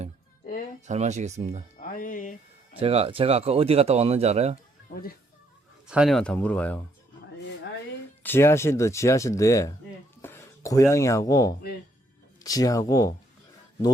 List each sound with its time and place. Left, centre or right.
0.9 s speech: right
1.8 s speech: left
2.7 s speech: right
4.9 s speech: left
5.9 s speech: centre
8.2 s speech: centre